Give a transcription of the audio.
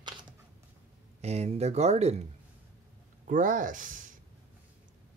In the garden. Grass.